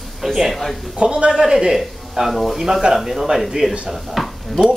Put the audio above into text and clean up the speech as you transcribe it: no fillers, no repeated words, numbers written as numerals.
やけん、この流れで今から目の前でデュエルしたらさ、ノー。